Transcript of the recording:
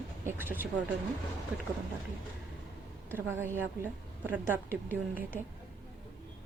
एक्स्ट्राची border मी cut करून टाकली. तर बघा, हे आपलं परत दाबटीप देऊन घेते.